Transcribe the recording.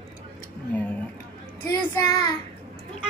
Oh. Tuza.